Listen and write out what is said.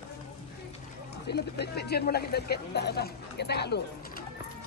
Sino picture mo na kita, kita, kita lu.